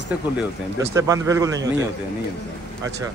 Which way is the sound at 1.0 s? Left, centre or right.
Centre.